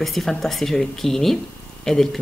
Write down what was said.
Questi fantastici orecchini, ed è il primo.